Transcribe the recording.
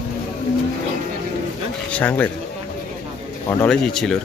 Sanglir. Kontole siji, Lur.